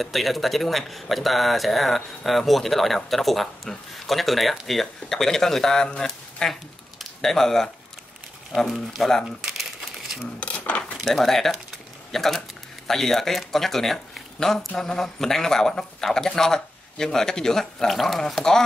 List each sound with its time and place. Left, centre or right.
0.0 s speech: centre
8.9 s speech: centre
10.4 s dishes: left
11.1 s speech: centre